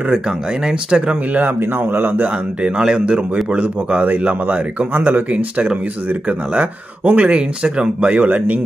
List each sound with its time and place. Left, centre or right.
0.7 s speech: centre
1.6 s speech: right
2.2 s speech: centre